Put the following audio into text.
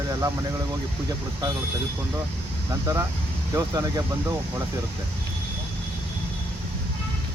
ಎಲ್ಲ ಮನೆಗಳಿಗೆ ಹೋಗಿ ಪೂಜೆ ಪುರಸ್ಕಾರಗಳು ತೆಗೆದುಕೊಂಡು ನಂತರ ದೇವಸ್ಥಾನಕ್ಕೆ ಬಂದು ಒಳ ಸೇರುತ್ತೆ.